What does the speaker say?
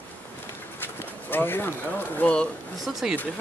Oh, yeah, no. Well, this looks like a different.